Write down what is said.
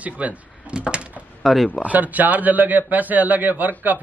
Sequence. अरे वाह। Sir charge अलग है, पैसे अलग है, वर्क का।